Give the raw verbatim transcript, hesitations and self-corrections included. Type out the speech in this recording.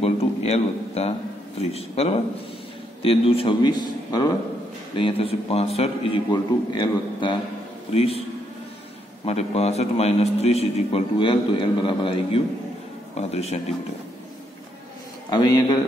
Equal to L વત્તા ત્રીસ, બરાબર? તેર દુ છવ્વીસ, બરાબર? એટલે અહીંયા થશે પાસઠ is equal to L વત્તા ત્રીસ. માટે પાસઠ માઇનસ ત્રીસ is equal to L, તો એલ બરાબર આવી ગયું પાંત્રીસ સેન્ટીમીટર. હવે અહીંયા આગળ.